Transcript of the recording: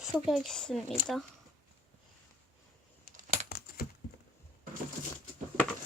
소개하겠습니다.